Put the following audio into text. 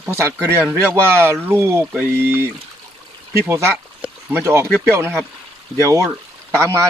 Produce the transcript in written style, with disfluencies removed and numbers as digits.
ภาษากะเหรี่ยงเรียกว่าลูกไอ้ พี่โพสะ มันจะออกเปรี้ยวๆนะครับ เดี๋ยวตามมา